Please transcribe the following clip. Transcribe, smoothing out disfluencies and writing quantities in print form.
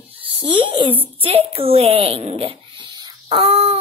He is tickling. Oh.